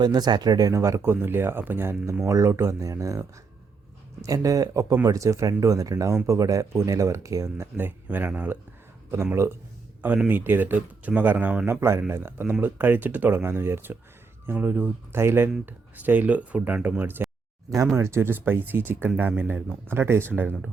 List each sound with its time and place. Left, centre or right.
0.0 s speech: right
0.7 s speech: right
2.2 s speech: right
10.2 s speech: right
15.6 s speech: right
17.9 s speech: right